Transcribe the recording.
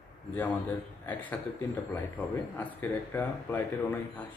যে আমাদের একসাথে তিনটা ফ্লাইট হবে। আজকের একটা ফ্লাইটের উনি